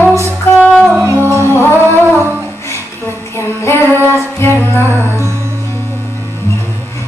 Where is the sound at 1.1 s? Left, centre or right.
Right.